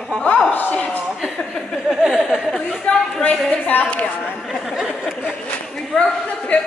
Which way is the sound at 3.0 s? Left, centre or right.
Centre.